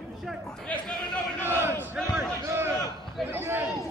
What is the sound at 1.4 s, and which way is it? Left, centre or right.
Battle cry, right.